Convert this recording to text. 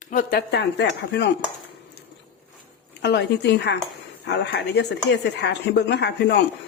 รสจัดจ้านแซ่บค่ะพี่น้อง อร่อยจริงๆค่ะ เอาละค่ะเดี๋ยวจะเทใส่ถาดให้เบิ่งนะคะพี่น้อง